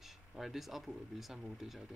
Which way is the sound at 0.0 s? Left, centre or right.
Centre.